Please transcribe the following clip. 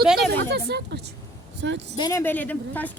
Ben ebeledim. Saat kaç? Saat. Ben ebeledim. Taş.